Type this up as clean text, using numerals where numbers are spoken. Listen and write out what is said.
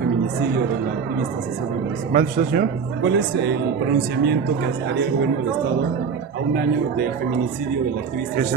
Feminicidio de la activista Cecilia Monzón. ¿Mande usted, señor? ¿Cuál es el pronunciamiento que haría el gobierno del Estado a un año del feminicidio de la activista?